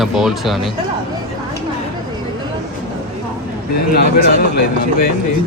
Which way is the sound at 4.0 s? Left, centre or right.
Left.